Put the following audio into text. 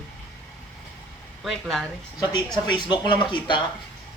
Uy, Clarice. Sa Facebook mo lang makita.